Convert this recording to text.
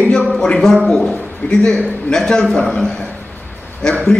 Change of river course, it is a natural phenomena है। Every